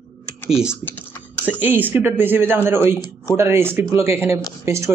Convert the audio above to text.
PHP। তো এই script.php আমাদের ওই ফুটারের স্ক্রিপ্টগুলোকে এখানে পেস্ট করে।